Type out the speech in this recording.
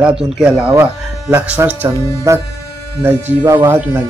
देहरादून के अलावा लक्सर, चंदक, नजीबाबाद,